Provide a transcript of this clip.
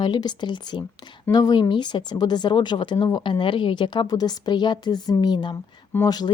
Любі стрільці, новий місяць буде зароджувати нову енергію, яка буде сприяти змінам, можливо.